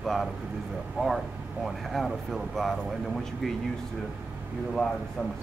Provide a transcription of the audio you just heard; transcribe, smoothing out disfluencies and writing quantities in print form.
Bottle, because there's an art on how to fill a bottle, and then once you get used to utilizing some of the